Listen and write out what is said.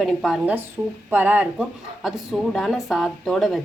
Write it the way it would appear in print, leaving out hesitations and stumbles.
பண்ணி பாருங்கள், சூப்பராக இருக்கும். அது சூடான சாதத்தோடு.